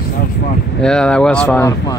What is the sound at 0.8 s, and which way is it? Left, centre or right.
Speech, centre.